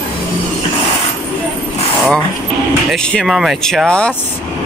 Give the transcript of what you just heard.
No, ještě máme čas.